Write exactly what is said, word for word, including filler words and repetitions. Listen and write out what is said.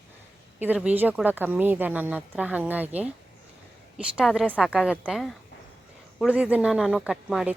ಇದ್ರ ಬೀಜ ಕೂಡ ಕಮ್ಮಿ ಇದೆ ನನ್ನ ಹತ್ರ, ಹಾಗಾಗಿ ಇಷ್ಟಾದರೆ ಸಾಕಾಗತ್ತೆ. ಉಳಿದಿದ್ದನ್ನು ನಾನು ಕಟ್ ಮಾಡಿ.